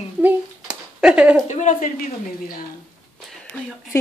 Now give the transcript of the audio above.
Me. Te hubiera servido, mi vida.